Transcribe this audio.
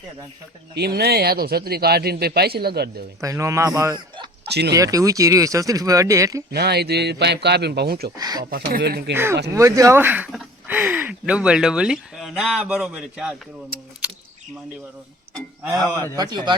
એમ નહીં, આ તો છત્રી કાઢીને પછી પાછી લગાડી દેવાય. ભાઈ નો માપ આવે. ચીનું. પેટી ઊંચી રહી હોય, છત્રી પર અડે હેઠી. ના, એ તો એ પાઇપ કાપીને પાછું ઊંચો, પાછા વેલ્ડિંગ કરીને પાછું. બધું આવે ડબલ ડબલ. ના, બરોબર, ચાર્જ કરવાનું માંડી વાળવાનું. પટ્ટીઓ.